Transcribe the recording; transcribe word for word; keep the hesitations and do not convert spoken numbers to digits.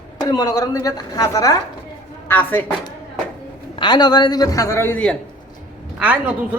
মনে করেন দিবে হাজারা আছে, আই নজানি দিবে হাজারা হয়ে দিয়েন। আই নতুন।